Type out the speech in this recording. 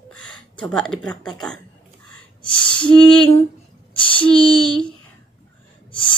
Coba dipraktekkan. Xing, qi.